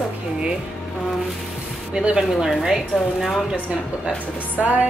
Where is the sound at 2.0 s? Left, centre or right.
Centre.